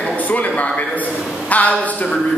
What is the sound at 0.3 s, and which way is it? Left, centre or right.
Speech, left.